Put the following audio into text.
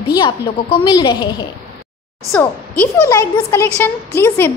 भी आप लोगों को मिल रहे हैं। So if you like this collection, please hit